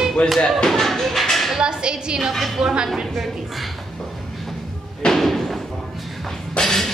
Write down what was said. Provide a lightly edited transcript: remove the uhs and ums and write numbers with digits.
What is that? The last 18 of the 400 burpees.